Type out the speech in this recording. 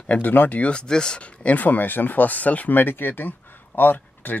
And do not use this information for self-medicating or treatment.